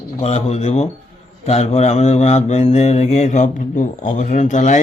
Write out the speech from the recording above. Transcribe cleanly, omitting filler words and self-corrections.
গলা খুঁজে দেবো। তারপরে আমাদের ওখানে হাত বেঁধে রেখে সব অপারেশন চালাই।